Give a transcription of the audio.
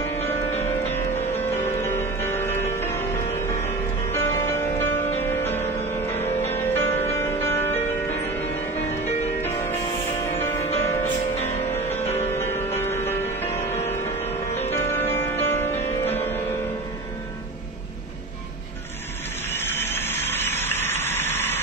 (no speech)